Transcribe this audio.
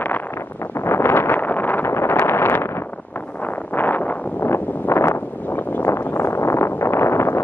(no speech)